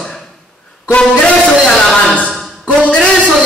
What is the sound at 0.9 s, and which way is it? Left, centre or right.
Speech, centre.